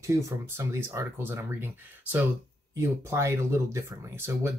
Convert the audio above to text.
Too from some of these articles that I'm reading. So you apply it a little differently. So what